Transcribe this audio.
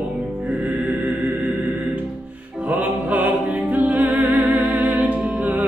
Gud. Han är min glädje.